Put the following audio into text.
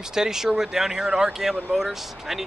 Teddy Sherwood down here at Art Gamblin Motors. I need